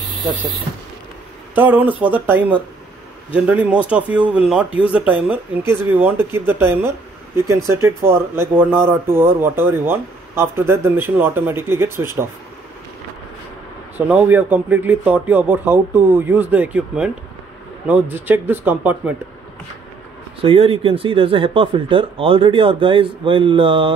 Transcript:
That's it. Third one is for the timer. Generally most of you will not use the timer. In case if you want to keep the timer, you can set it for like 1 hour or 2 hour, whatever you want. After that the machine will automatically get switched off. So now we have completely taught you about how to use the equipment. Now just check this compartment. So here you can see there's a HEPA filter. Already our guys, while